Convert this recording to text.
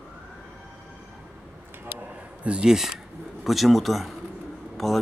Здесь почему-то половина.